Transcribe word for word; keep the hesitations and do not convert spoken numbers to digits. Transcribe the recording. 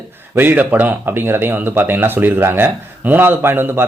வெளியிடப்படும் அப்படிங்கிறதையும் வந்து பார்த்தீங்கன்னா சொல்லியிருக்கிறாங்க. மூணாவது பாயிண்ட் வந்து.